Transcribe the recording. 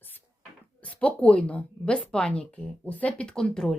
Спокійно, без паніки, усе під контролем.